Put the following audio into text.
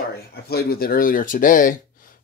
Sorry, I played with it earlier today.